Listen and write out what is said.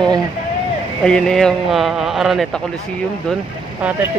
Ayun na yung Araneta Coliseum dun. At ito